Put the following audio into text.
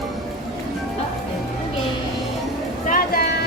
예쁘게. 짜잔.